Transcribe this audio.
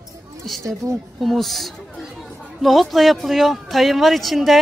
İşte bu humus. Nohutla yapılıyor. Tahin var içinde.